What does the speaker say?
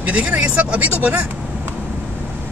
ये देखिए ना, ये सब अभी तो बना है।